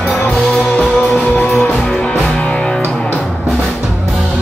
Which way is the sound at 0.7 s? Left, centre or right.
Centre.